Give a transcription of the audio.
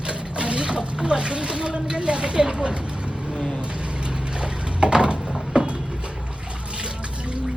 మరి కప్పు వద్దనుకున్న వాళ్ళని కానీ లేకపోతే వెళ్ళిపోండి.